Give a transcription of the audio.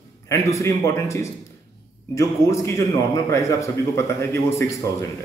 And दूसरी important चीज़, जो course की जो नॉर्मल प्राइस आप सभी को पता है कि वो 6000 है।